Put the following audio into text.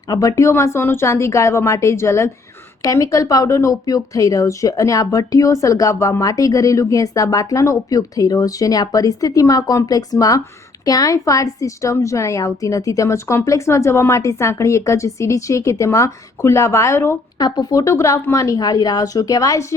આ ભઠ્ઠીઓમાં સોનું ચાંદી ગાળવા માટે જલન કેમિકલ પાવડરનો ઉપયોગ થઈ રહ્યો છે અને આ ભઠ્ઠીઓ સળગાવવા માટે ઘરેલું ગેસના બાટલાનો ઉપયોગ થઈ રહ્યો છે. અને આ પરિસ્થિતિમાં કોમ્પ્લેક્સમાં ક્યાંય ફાયર સિસ્ટમ જણાઈ આવતી નથી. તેમજ કોમ્પ્લેક્સમાં જવા માટે સાંકડી એક જ સીડી છે કે તેમાં ખુલ્લા વાયરો આપ ફોટોગ્રાફમાં નિહાળી રહ્યા છો. કહેવાય છે.